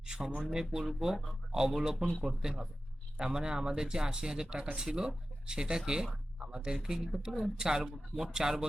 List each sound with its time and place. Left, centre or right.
0.1 s speech: right